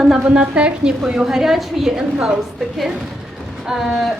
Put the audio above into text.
Вона технікою гарячої енкаустики.